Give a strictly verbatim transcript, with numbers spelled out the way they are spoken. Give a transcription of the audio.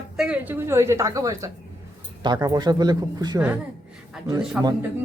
থেকে বেশি খুশি হয়েছে টাকা পয়সা। টাকা পয়সা পেলে খুব খুশি হয়। হ্যাঁ, আর যদি শপিং টপিং।